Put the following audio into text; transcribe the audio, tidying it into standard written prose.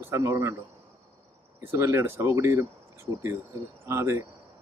സാറിന് ഓർമ്മയുണ്ടോ ഇസബെല്ലയുടെ ശവകുടീരം ഷൂട്ട് ചെയ്തത്? ആ അതെ.